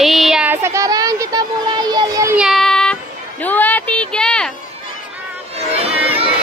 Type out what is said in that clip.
Iya, sekarang kita mulai yel-yelnya. 2, 3.